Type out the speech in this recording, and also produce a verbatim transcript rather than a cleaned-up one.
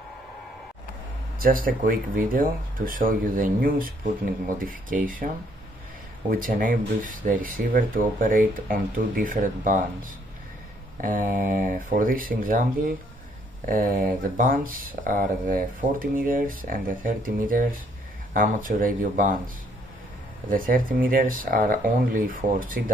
Just a quick video to show you the new Sputnik modification, which enables the receiver to operate on two different bands. Uh, for this example, uh, the bands are the forty meters and the thirty meters amateur radio bands. The thirty meters are only for C